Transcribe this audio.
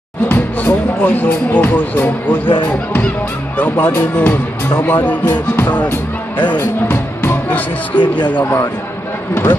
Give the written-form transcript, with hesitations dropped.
Zumbo, zumbo, zumbo, zay. Nobody move, nobody gets hurt. Hey, this is Skin Yellowman.